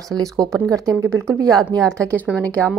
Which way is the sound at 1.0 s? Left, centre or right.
Right.